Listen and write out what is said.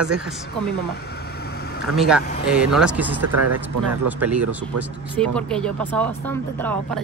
Las dejas? Con mi mamá. Amiga, no las quisiste traer a exponer los peligros supuestos. Sí, porque yo he pasado bastante trabajo para